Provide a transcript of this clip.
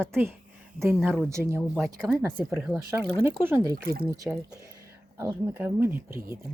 А ти день народження у батька, вони нас і приглашали, вони кожен рік відмічають. Але ж ми кажемо, ми не приїдемо.